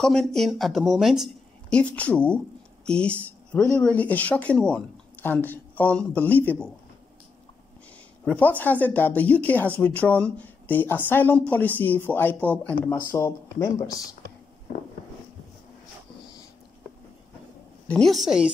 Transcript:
Coming in at the moment, if true, is really, really a shocking one and unbelievable. Report has it that the UK has withdrawn the asylum policy for IPOB and MASSOB members. The news says